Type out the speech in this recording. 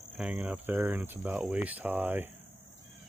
Hanging up there, and it's about waist high.